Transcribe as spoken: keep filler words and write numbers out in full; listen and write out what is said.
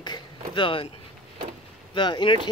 The, the entertainment.